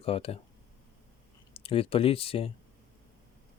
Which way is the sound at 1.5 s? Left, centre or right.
Left.